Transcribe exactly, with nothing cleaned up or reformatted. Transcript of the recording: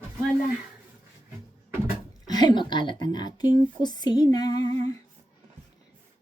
Wala. Ay, makalat ang aking kusina.